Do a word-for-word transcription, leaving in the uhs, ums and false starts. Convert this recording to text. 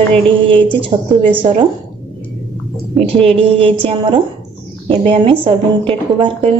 Ready ହେଇଯାଇଛି ଛତୁ ବେସର। ଏଠି ରେଡ଼ି ହେଇଯାଇଛି ଆମର। ଏବେ ଆମେ ସର୍ଭିଂ ପ୍ଲେଟ୍କୁ ବାହାର କରି।